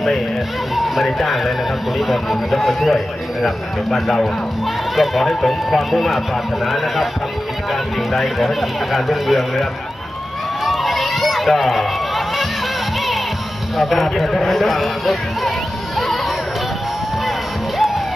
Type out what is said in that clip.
ไม่ได้จ้างเลยนะครับคุณนิมนต์ยกมาช่วยนะครับเด็กบ้านเรา ก็ขอให้สมความมุ่งมั่นปรารถนานะครับทำกิจการสิ่งใดขอให้กิจการรุ่งเรืองนะครับ ก็ กราบขอบพระคุณครับ